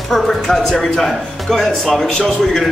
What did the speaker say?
Perfect cuts every time. Go ahead, Slavik, show us what you're going to